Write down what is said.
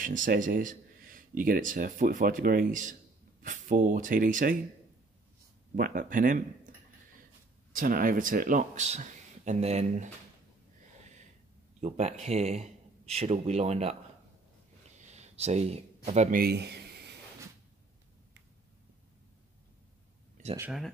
Says is you get it to 45 degrees before TDC, whack that pin in, turn it over till it locks, and then your back here should all be lined up. See, I've had me, is that showing it?